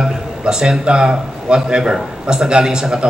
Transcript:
placenta, whatever. Basta galing sa katawan.